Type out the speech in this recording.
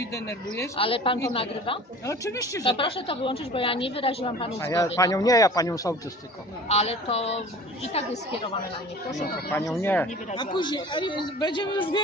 Denerwujesz? Ale pan to nagrywa? No oczywiście, że To proszę to wyłączyć, bo ja nie wyraziłam panu A ja zgody. panią nie, ja panią sołtys tylko. Ale to i tak jest skierowane na mnie. Proszę to No to panią nie. wyłączyć, bo ja nie wyraziłam A później, będziemy już.